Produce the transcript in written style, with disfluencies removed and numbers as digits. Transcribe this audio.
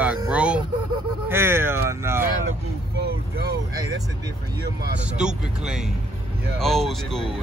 Bro. Hell no. Malibu 4 door. Hey, that's a different year model. Stupid clean. Yeah, old school.